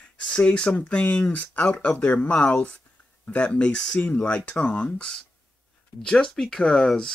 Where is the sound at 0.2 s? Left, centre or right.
Left.